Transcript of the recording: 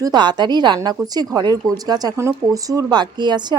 একটু তাড়াতাড়ি রান্না করছি, ঘরের গোছ গাছ এখনও প্রচুর বাকি আছে।